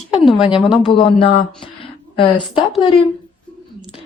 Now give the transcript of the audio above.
З'єднування, воно було на степлері.